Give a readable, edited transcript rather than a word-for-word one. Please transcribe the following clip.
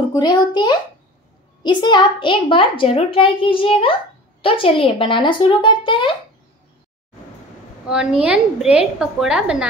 कुरकुरे होती है। इसे आप एक बार ज़रूर ट्राई कीजिएगा। तो चलिए बनाना शुरू करते हैं। Onion bread pakora.